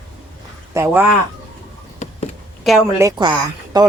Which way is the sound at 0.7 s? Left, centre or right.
Centre.